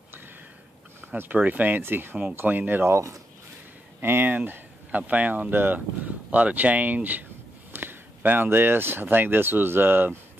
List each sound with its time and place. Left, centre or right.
1.1 s speech: right
2.9 s speech: right
4.0 s speech: right